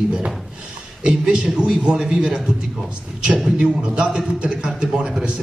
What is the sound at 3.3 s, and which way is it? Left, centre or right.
Speech, centre.